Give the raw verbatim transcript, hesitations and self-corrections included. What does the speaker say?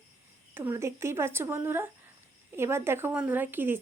তোমরা দেখতেই পাচ্ছ বন্ধুরা। এবার দেখো বন্ধুরা কী দিচ্ছি।